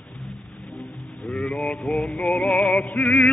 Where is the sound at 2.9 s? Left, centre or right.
Left.